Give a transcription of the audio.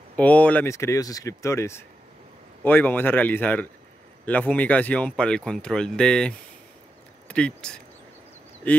Hola mis queridos suscriptores, hoy vamos a realizar la fumigación para el control de trips y